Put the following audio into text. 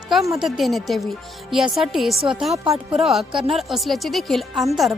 मदत देण्यात यावी, यासाठी स्वतः पाठपुरावा करणार असल्याचे देखील आमदार.